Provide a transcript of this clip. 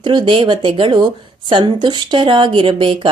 ಪಿತೃದೇವತೆಗಳು ಸಂತುಷ್ಟರಾಗಿರಬೇಕಾದರೆ.